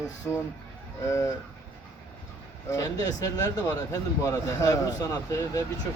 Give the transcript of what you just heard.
Olsun. Kendi eserleri de var efendim bu arada. Ebru sanatı ve birçok